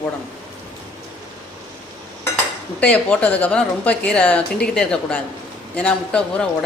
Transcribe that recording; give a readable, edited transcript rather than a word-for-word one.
போடணும். முட்டையை போட்டதுக்கப்புறம் ரொம்ப கீரை கிண்டிக்கிட்டே இருக்கக்கூடாது. ஏன்னா முட்டை பூரா.